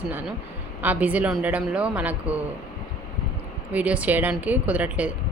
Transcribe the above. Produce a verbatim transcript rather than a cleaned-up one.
ఆ బిజీలో ఉండడంలో మనకు వీడియోస్ చేయడానికి కుదరట్లేదు.